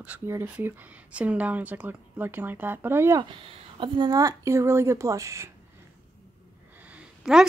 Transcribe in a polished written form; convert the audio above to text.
Looks weird if you sit him down, he's like looking like that. But yeah, other than that, he's a really good plush. Next.